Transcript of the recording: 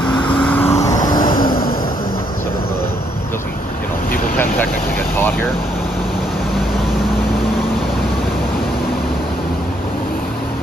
Sort of doesn't, you know, people can technically get caught here.